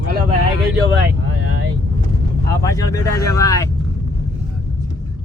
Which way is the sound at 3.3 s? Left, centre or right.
Centre.